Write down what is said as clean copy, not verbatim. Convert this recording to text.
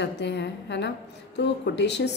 जाते हैं, है ना। तो कोटेशंस।